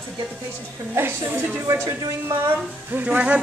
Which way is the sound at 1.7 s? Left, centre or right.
Right.